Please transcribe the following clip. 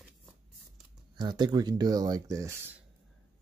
And I think we can do it like this.